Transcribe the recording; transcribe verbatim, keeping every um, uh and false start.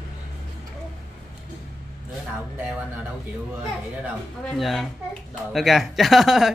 Đứa nào cũng đeo anh nào đâu chịu chị đó đâu. Dạ. Đòi Ok.